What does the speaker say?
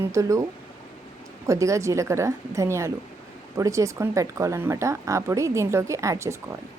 మెంతులు, కొద్దిగా జీలకర్ర, ధనియాలు పొడి చేసుకొని పెట్టుకోవాలన్నమాట. ఆ పొడి దీంట్లోకి యాడ్ చేసుకోవాలి.